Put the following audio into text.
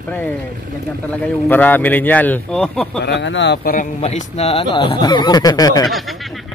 Pre, ganyan talaga yung Para millennial. Oh. Parang ano, parang mais na ano.